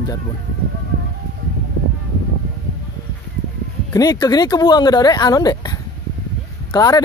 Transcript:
Jat pon. Ghânèka, ghânèka buwâng dâ', Dek, anu, Dek. Kalare.